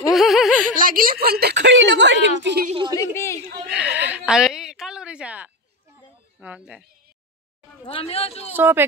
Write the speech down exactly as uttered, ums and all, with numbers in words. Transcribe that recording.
লাগিলে কণ্টেক্ট কৰি ল'ব ৰিম্পী। আৰু এই কাৰ লগত আহিছা? অঁ দে। চব।